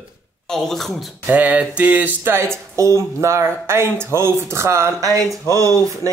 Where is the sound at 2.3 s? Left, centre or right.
Right.